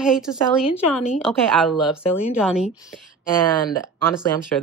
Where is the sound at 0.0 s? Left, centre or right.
Centre.